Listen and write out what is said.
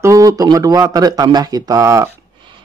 Tu enggau dua tadi tambah kita.